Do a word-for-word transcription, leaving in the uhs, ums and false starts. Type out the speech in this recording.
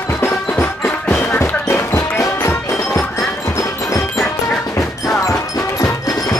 Catherine Samper, Liz James, Nicole Anderson, Cat Car.